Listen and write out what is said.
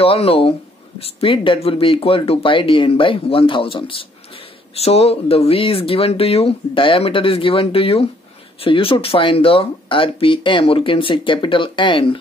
All know speed, that will be equal to pi dn by 1000. So the V is given to you, diameter is given to you. So you should find the RPM, or you can say capital N.